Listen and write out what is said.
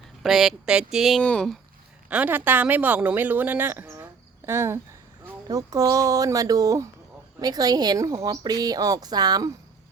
แปลกแต่จริง เอาถ้าตาไม่บอกหนูไม่รู้นะนะ เออ ทุกคนมาดู ไม่เคยเห็นหัวปลีออกสาม